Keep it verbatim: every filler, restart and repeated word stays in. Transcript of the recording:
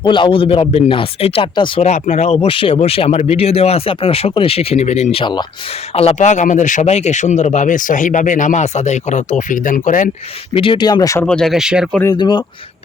কুল আউযু বিরাব্বিন নাস। এই চারটা সূরা আপনারা অবশ্যই অবশ্যই, আমার ভিডিও দেওয়া আছে, আপনারা সকলে শিখে নেবেন ইনশাআল্লাহ। আল্লাহ পাক আমাদের সবাইকে সুন্দরভাবে সহিভাবে নামাজ আদায় করার তৌফিক দান করেন। ভিডিওটি আমরা সর্ব জায়গায় শেয়ার করে দেব।